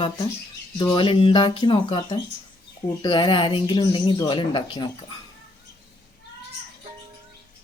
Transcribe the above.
ഇതുപോലെ ഉണ്ടാക്കി നോക്കാത്ത കൂട്ടുകാരാരെങ്കിലും ഉണ്ടെങ്കിൽ ഇതുപോലെ ഉണ്ടാക്കി നോക്കുക.